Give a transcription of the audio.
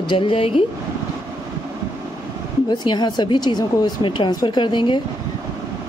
जल जाएगी। बस यहाँ सभी चीज़ों को इसमें ट्रांसफ़र कर देंगे।